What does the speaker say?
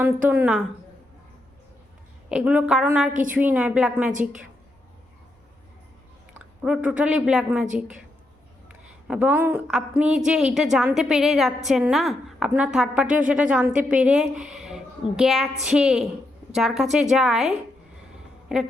নিয়ন্ত্রণ না, এগুলোর কারণ আর কিছুই নয়, ব্ল্যাক ম্যাজিক, পুরো totally black magic. এবং আপনি যে এইটা জানতে পেরে যাচ্ছেন না, আপনার থার্ড পার্টিও সেটা জানতে পেরে গেছে, যার কাছে যায় এটা।